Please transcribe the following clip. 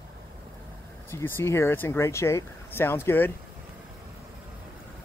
So you can see here, it's in great shape. Sounds good.